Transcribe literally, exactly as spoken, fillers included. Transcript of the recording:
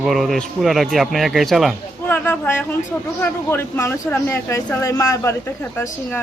বড় দেশ পুরাটা কি আপনি একাই চালান? পুরাটা ভাই, এখন ছোটখাটো গরিব মানুষের আমি একাই চালাই, মায়ের বাড়িতে খেতা সিঙা।